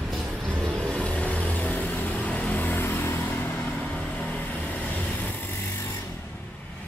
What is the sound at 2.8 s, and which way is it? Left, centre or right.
Vehicle, left.